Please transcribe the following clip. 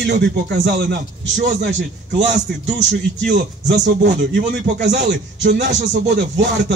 Люди показали нам, що значить класти душу і тіло за свободу. І вони показали, що наша свобода варта.